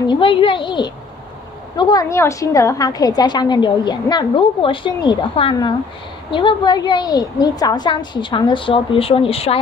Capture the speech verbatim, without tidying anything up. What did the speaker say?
你会愿意？如果你有心得的话，可以在下面留言。那如果是你的话呢？你会不会愿意？你早上起床的时候，比如说你刷。